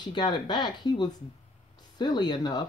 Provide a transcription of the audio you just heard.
She got it back, he was silly enough.